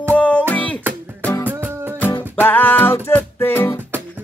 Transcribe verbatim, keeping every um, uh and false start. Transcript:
Worry about a thing.